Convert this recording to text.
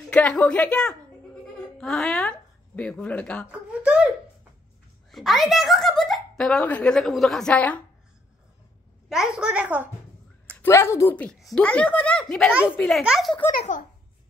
Crack हो गया क्या? हाँ यार, बेवकूफ लड़का। कबूतर, अरे देखो कबूतर। पहले बात तो घर से कबूतर कहाँ से आया? गाइस उसको देखो। तू यार, तू दूध पी, दूध पी। नहीं, पहले दूध पी ले। गाइस उसको देखो।